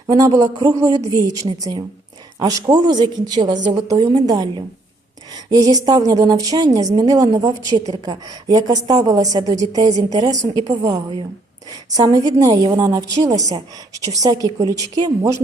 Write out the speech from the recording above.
Вона була круглою двієчницею, а школу закінчила з золотою медаллю. Її ставлення до навчання змінила нова вчителька, яка ставилася до дітей з інтересом і повагою. Саме від неї вона навчилася, що всякі колючки можна.